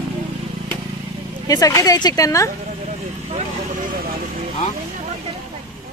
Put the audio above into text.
हे सगळे द्यायचे का त्यांना?